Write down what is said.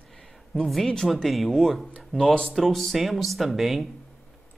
No vídeo anterior, nós trouxemos também